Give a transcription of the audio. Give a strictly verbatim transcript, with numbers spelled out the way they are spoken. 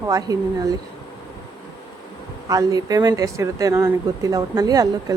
ವಾಹಿನಿನಲ್ಲಿ. ಅಲ್ಲಿ ಪೇಮೆಂಟ್ ಎಷ್ಟಿರುತ್ತೆ ಏನೋ ನನಗೆ ಗೊತ್ತಿಲ್ಲ. ಒಟ್ಟಿನಲ್ಲಿ ಅಲ್ಲೂ ಕೆಲಸ.